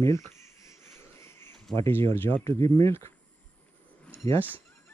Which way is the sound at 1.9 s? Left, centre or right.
Left.